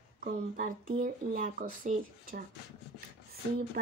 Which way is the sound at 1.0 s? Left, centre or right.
Right.